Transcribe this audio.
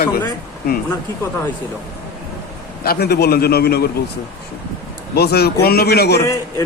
সঙ্গে ওনার কি কথা হয়েছিল? আপনি তো বললেন যে নবীনগর বলছে, বলছে কোন নবীনগর?